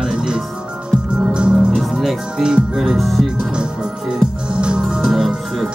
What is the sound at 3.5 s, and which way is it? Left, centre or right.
Music, centre.